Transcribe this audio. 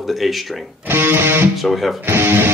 Of the A string. So we have.